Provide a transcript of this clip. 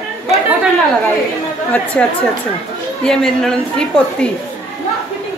Button ना लगाइए। अच्छा अच्छा अच्छा, ये मेरी ननद की पोती।